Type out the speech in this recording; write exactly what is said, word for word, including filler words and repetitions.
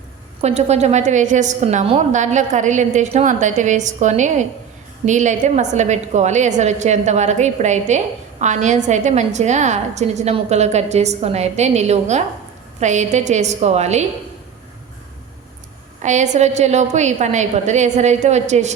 కొంచెం కొంచెం అయితే వేసేసుకున్నాము. దాంట్లో కర్రీలు ఎంత వేసినామో అంత అయితే వేసుకొని నీళ్ళు అయితే మసలు పెట్టుకోవాలి ఎసరు వచ్చేంత వరకు. ఇప్పుడైతే ఆనియన్స్ అయితే మంచిగా చిన్న చిన్న ముక్కలు కట్ చేసుకొని అయితే నిలువుగా ఫ్రై అయితే చేసుకోవాలి. ఆ ఎసరు వచ్చేలోపు ఈ పని అయిపోతుంది. ఎసరు అయితే వచ్చేసి.